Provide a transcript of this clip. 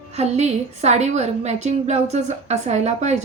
हल्ली साडीवर मॅचिंग ब्लाऊजच असायला पाहिजे.